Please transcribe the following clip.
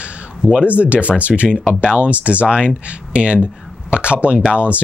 What is the difference between a balanced design and a coupling balancing?